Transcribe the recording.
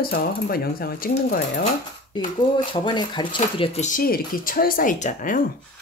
한번 영상을 찍는 거예요. 그리고 저번에 가르쳐 드렸듯이 이렇게 철사 있잖아요.